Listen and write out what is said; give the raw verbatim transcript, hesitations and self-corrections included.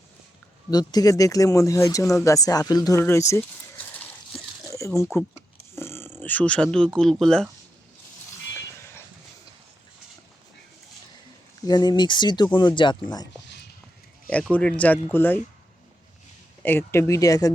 দূর থেকে দেখলে মনে হয় যেন গাছে আপেল ধরে রয়েছে এবং খুব সুস্বাদু কুলগুলা। এখানে মিশ্রিত কোনো জাত নাই, অ্যাকুরেট জাতগুলাই এক একটা বিডে এক এক।